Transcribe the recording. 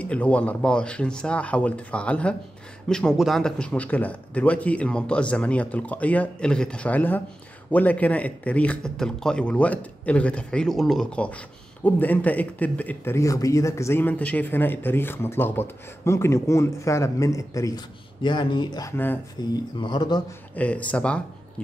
اللي هو ال 24 ساعة، حاول تفعلها. مش موجود عندك مش مشكلة. دلوقتي المنطقة الزمنية التلقائية الغي تفعيلها، ولا كان التاريخ التلقائي والوقت الغي تفعيله، قول له إيقاف. وابدأ انت اكتب التاريخ بايدك زي ما انت شايف هنا التاريخ متلخبط، ممكن يكون فعلا من التاريخ. يعني إحنا في النهارده 7.